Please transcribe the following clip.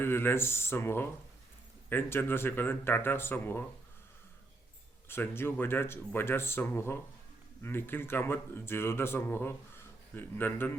Reliance समूह, N Chandrasekaran Tata समूह, संजीव बजाज बजाज समूह, निखिल कामत झिरोधा समूह, नंदन.